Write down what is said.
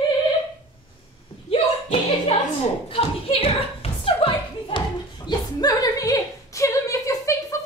You idiot! Come here, strike me then. Yes, murder me, kill me if you think the